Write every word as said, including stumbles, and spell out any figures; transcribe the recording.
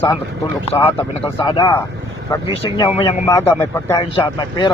Saan matutulog sa tabi ng kalsada. Pagising niya mamayang umaga, may pagkain siya at may pera.